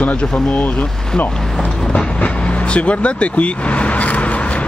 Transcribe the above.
Personaggio famoso, no. Se guardate qui.